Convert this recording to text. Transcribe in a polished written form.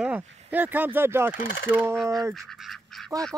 Here comes the duckies, George. Quack, quack.